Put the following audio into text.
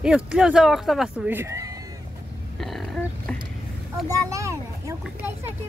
E o seu óculos estava sujo. Ô galera, eu comprei isso aqui.